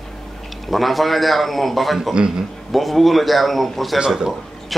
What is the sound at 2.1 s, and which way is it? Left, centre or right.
Speech, right.